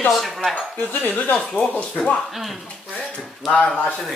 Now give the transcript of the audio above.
吃不来。有这里都讲说和书啊。嗯。哪些人？